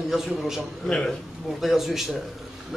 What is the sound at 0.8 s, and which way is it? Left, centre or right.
Speech, centre.